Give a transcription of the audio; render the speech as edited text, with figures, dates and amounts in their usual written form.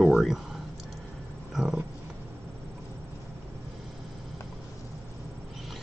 Story.